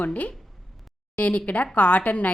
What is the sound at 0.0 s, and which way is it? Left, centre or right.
A woman's voice, left.